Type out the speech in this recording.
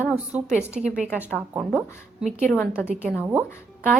ನಾವು ಸೂಪ್ ಎಷ್ಟಿಗೆ ಬೇಕಷ್ಟು ಹಾಕ್ಕೊಂಡು ಮಿಕ್ಕಿರುವಂಥದ್ದಕ್ಕೆ ನಾವು ಕಾಯಿ.